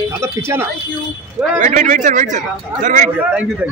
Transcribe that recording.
आता पीछे ना. Wait, wait, wait sir, wait sir, sir wait. Thank you, thank you.